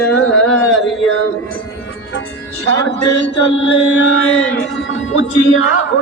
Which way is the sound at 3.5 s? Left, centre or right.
Left.